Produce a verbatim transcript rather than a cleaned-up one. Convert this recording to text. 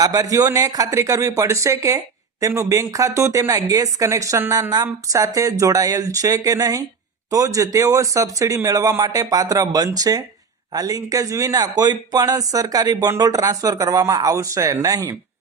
લાભાર્થીઓને ખાતરી કરવી પડશે કે તેમનું બેંક ખાતું તેમના ગેસ કનેક્શનના નામ સાથે જોડાયેલ છે કે નહીં, તો જ તેઓ સબસિડી મેળવવા માટે પાત્ર બનશે. આ લિંકેજ વિના કોઈ પણ સરકારી ભંડોળ ટ્રાન્સફર કરવામાં આવશે નહીં.